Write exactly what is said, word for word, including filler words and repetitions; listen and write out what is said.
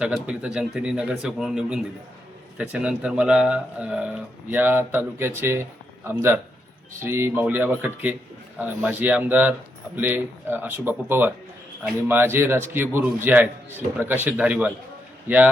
सगळ्यात पहिले तर जनतेने नगरसेवक म्हणून निवडून दिले. त्याच्यानंतर मला अ, या तालुक्याचे आमदार श्री माऊलीआबा खटके, अ, माजी आमदार आपले अ, आशुबापू पवार आणि माझे राजकीय गुरु जे आहेत श्री प्रकाश धारीवाल या.